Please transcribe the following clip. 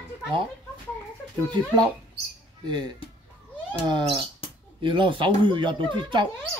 Tus thib plaub, yawm laug Xauv Vwm yog tus thib rau.